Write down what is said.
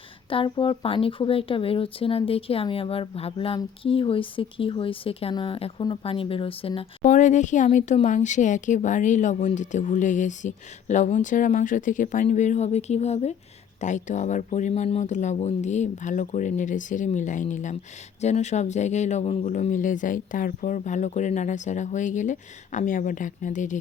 তারপর পানি খুব একটা বের হচ্ছে না দেখে আমি আবার ভাবলাম কি হয়েছে কি হয়েছে, কেন এখনও পানি বের হচ্ছে না। পরে দেখি আমি তো মাংসে একেবারেই লবণ দিতে ভুলে গেছি। লবণ ছাড়া মাংস থেকে পানি বের হবে কিভাবে? তাই তো আবার পরিমাণ মতো লবণ দিয়ে ভালো করে নেড়ে চেড়ে মিলাই নিলাম, যেন সব জায়গায় লবণগুলো মিলে যায়। তারপর ভালো করে নাড়াচাড়া হয়ে গেলে আমি আবার ঢাকনা দিয়ে।